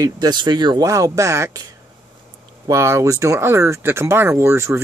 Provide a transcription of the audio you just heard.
This figure a while back while I was doing the Combiner Wars review.